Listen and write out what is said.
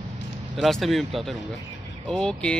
रास्ते में भी बताता रहूँगा। ओके।